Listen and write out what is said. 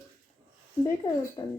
ಬೇಕಾಗುತ್ತಲ್ಲ.